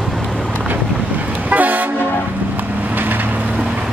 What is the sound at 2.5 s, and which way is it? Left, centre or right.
Vehicle, right.